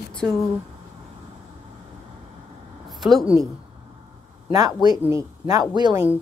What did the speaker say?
To Flutney, not Whitney, not willing.